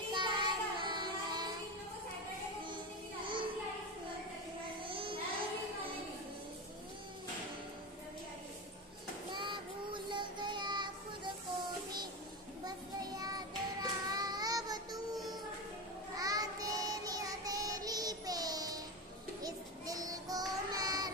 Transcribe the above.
मैं भूल गया खुद को भी, बस याद रहा अब तू। आ तेरी हथेली पे इस दिल को मैं।